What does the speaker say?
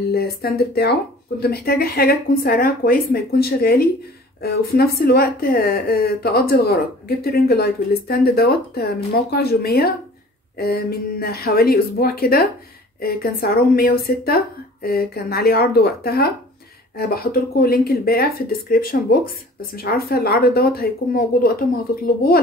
ال stand بتاعه. كنت محتاجة حاجة تكون سعرها كويس، ما يكونش غالي، وفي نفس الوقت تقضي الغرض. جبت ال ring light وال stand دوت من موقع جوميا من حوالي أسبوع كده، كان سعرهم 106، كان عليه عرض وقتها. بحط لكم link البائع في ال description box، بس مش عارفه العرض دوت هيكون موجود وقت ما هتطلبوه.